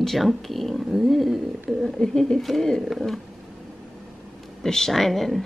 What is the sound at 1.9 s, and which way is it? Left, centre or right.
Speech, centre.